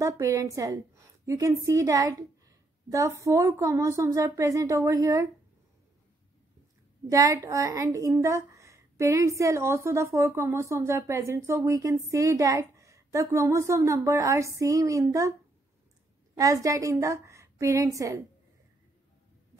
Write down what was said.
The parent cell. You can see that the 4 chromosomes are present over here, that and in the parent cell also the 4 chromosomes are present. So we can say that the chromosome number are same in the as that in the parent cell.